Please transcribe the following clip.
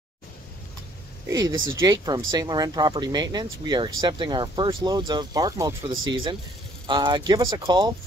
Hey, this is Jake from St. Laurent Property Maintenance. We are accepting our first loads of bark mulch for the season. Give us a call.